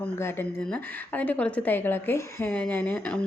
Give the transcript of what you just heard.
Home ഗാർഡനിൽ നിന്ന്. അതിന്റെ കുറച്ച് തൈകളൊക്കെ ഞാൻ.